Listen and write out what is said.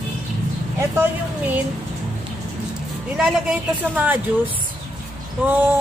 Ito yung mint. Nilalagay ito sa mga juice. Kung